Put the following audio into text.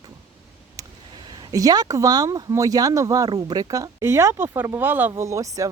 Як вам моя нова рубрика? Я пофарбувала волосся.